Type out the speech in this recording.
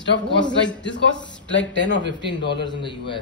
Stuff costs like, this costs like $10 or $15 in the US.